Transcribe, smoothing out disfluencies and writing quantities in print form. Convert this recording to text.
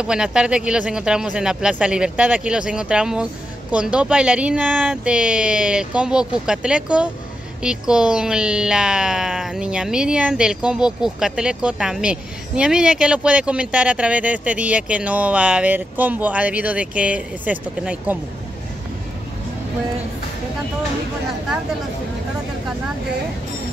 Buenas tardes, aquí los encontramos en la Plaza Libertad, aquí los encontramos con dos bailarinas del combo Cuscatleco y con la niña Miriam del combo Cuscatleco también. Niña Miriam, ¿qué lo puede comentar a través de este día que no va a haber combo, a debido de qué es esto, que no hay combo? Pues tengan todos muy buenas tardes los suscriptores del canal de